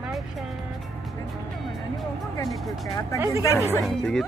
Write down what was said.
Marcia. Ano naman, ano mo gani ko ka? Ay, sige. Sige.